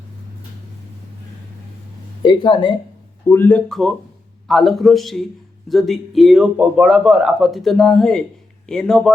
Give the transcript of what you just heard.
এখানে উল্লেখ্য, আলোকরশ্মি যদি এও বরাবর আপতিত না হয়ে এনও।